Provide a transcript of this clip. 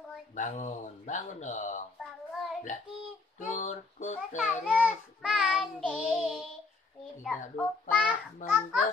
Bangun, bangun dong. Bangun tidurku terus mandi. Tidak lupa menggosok.